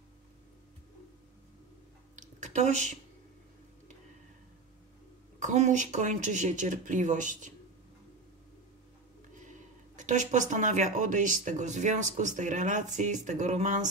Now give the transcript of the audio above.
Komuś kończy się cierpliwość. Ktoś postanawia odejść z tego związku, z tej relacji, z tego romansu.